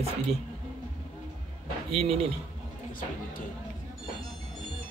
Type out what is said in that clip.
SPD. Hii ni nini? SPD 10.